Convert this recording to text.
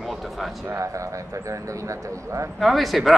Molto facile. Ah, perché l'ho indovinato io, eh. No, ma sei bravo.